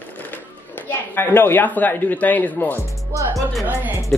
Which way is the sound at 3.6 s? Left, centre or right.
Right.